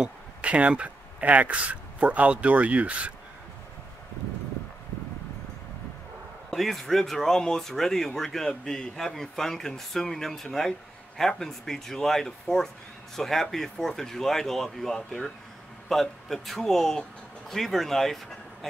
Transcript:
Camp axe for outdoor use. These ribs are almost ready and we're going to be having fun consuming them tonight. Happens to be July the 4th, so happy 4th of July to all of you out there. But the Tuo cleaver knife.